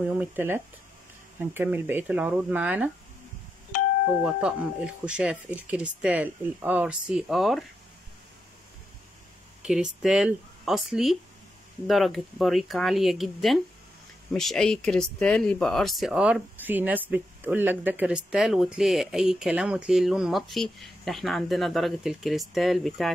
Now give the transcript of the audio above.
يوم الثلاث. هنكمل بقية العروض معانا. هو طقم الخشاف الكريستال RCR، كريستال أصلي، درجة بريق عالية جدا، مش اي كريستال يبقى RCR. في ناس بتقول لك ده كريستال وتلاقي اي كلام وتلاقي اللون مطفي. إحنا عندنا درجة الكريستال بتاعة.